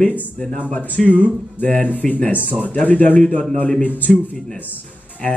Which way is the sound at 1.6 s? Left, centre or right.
Left.